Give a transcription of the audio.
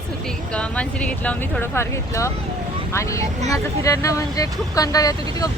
होती का मानसीने घेतलं, मी थोडंफार घेतलं. आणि उन्हाचं फिरणं म्हणजे खूप कंटाळा येतो, किती.